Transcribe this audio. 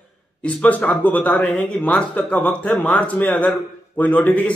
स्पष्ट आपको बता रहे हैं कि मार्च तक का वक्त है। मार्च में अगर कोई नोटिफिकेशन